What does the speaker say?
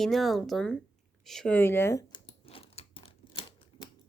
Yeni aldım. Şöyle.